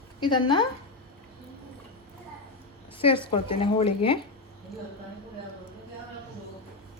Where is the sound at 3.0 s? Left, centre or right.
Centre.